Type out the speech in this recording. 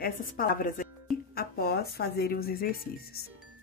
Essas palavras aí após fazerem os exercícios.